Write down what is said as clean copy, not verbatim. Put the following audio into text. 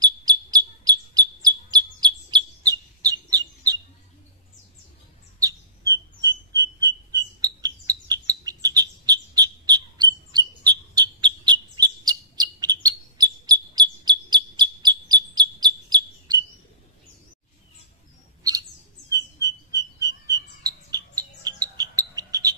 (no speech)